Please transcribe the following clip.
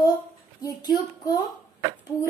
ये क्यूब को पूरा।